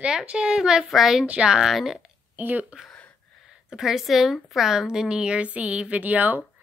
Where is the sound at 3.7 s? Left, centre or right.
Centre.